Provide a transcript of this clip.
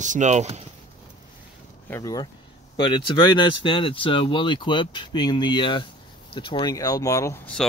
Snow everywhere. But it's a very nice van. It's well equipped, being the Touring L model. So.